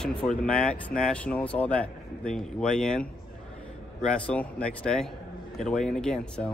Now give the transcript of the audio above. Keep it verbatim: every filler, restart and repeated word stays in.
For the Max, Nationals, all that. They weigh in, wrestle next day, get a weigh in again. So.